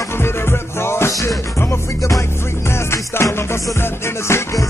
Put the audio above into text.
For me to rip hard shit. I'm a freak the mic, freak nasty style. I'm bustin' nut in the sneakers.